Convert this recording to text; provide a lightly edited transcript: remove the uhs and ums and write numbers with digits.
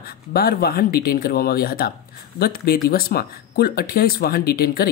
12 વાહન ડિટેઇન કરવામાં આવ્યા હતા. ગત 2 દિવસમાં કુલ 28 વાહન ડિટેઇન કરી.